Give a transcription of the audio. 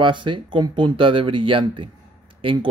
Base con punta de brillante. En